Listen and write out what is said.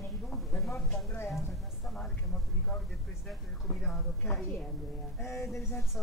È morto Andrea, è rimasta male, che è morto di Covid, il presidente del comitato, ok? Chi è Andrea? Delle senza.